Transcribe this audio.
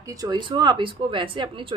की चॉइस हो, आप इसको वैसे अपनी चॉइस।